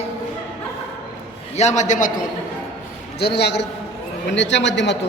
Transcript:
या माध्यमातून, जनजागृत होण्याच्या माध्यमातून.